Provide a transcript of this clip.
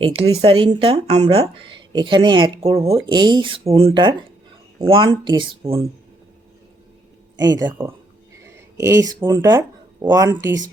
এই গ্লিসারিনটা আমরা এখানে অ্যাড করব এই স্পুনটার 1 টিস্পুন। এই দেখো, এই স্পুনটার 1 টিস্পুন।